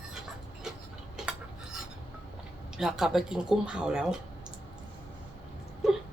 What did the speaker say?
อยากกลับไปกินกุ้งเผาแล้ว